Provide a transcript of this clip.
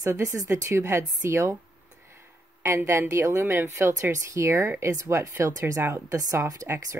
So this is the tube head seal, and then the aluminum filters here is what filters out the soft X-rays.